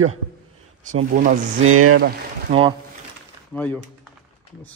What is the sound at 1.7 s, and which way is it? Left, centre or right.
Speech, right.